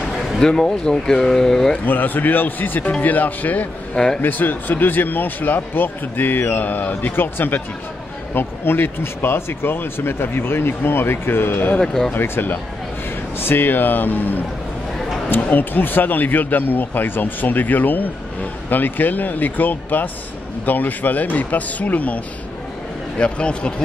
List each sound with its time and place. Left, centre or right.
0.4 s speech: centre
1.9 s speech: left
3.9 s a man's voice: centre
4.2 s speech: left
11.8 s speech: centre
12.1 s a man's voice: left